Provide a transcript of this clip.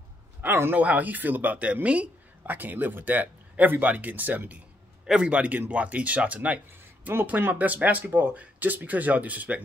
I don't know how he feel about that. Me, I can't live with that. Everybody getting 70. Everybody getting blocked 8 shots a night. I'm going to play my best basketball just because y'all disrespect me.